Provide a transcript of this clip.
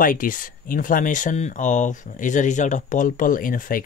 Pulpitis, inflammation of as a result of pulpal infection.